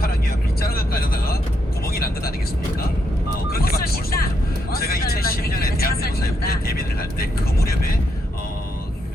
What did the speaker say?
파랑이와 밑자락을 깔려다가 구멍이 난 것 아니겠습니까? 그렇게밖에 볼 수 없죠. 제가 2010년에 대한변호사협회 대변인을 할 때 그 무렵에.